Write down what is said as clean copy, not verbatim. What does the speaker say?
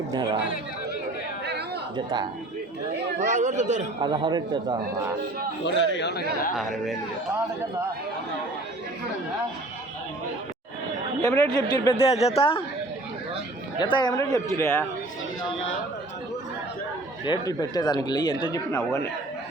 చెప్పినారా జత? 16 జత. 16,000 జత. ఏం రేటు చెప్తారు పెద్ద జత? జత ఏం రేటు చెప్ತೀరా? రేటు పెట్టేదానికి ఎంత చెప్పినావు అని.